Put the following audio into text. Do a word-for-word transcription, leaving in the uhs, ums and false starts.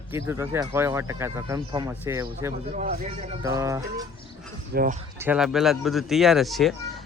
કીધું તો છે, સો સો ટકા તો કન્ફર્મ જ છે એવું છે બધું. તો જો ઠેલા બેલા જ બધું તૈયાર જ છે.